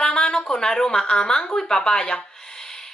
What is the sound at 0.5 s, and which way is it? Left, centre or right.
Speech, centre.